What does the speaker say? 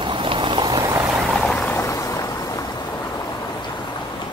(no speech)